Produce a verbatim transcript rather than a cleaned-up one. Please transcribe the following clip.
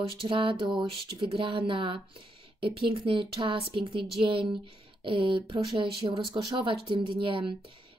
Radość, wygrana, piękny czas, piękny dzień. Proszę się rozkoszować tym dniem.